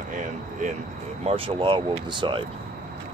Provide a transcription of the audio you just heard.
And martial law will decide.